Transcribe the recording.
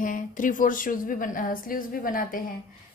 हैं, 3/4 शूज़ भी स्लीव्स भी बनाते हैं।